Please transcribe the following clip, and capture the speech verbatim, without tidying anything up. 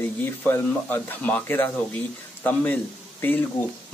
ये फिल्म धमाकेदार होगी। तमिल, तेलुगु।